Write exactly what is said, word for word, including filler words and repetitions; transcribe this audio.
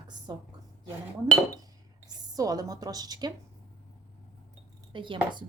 Сок є лимона. Солимо трошечки. Даємо сюди.